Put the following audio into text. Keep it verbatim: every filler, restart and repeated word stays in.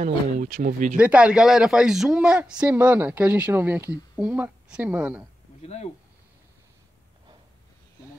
No último vídeo. Detalhe, galera, faz uma semana que a gente não vem aqui. Uma semana. Imagina eu.